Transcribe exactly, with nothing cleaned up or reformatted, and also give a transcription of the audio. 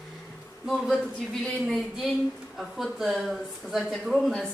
Ну, в этот юбилейный день охота сказать огромное.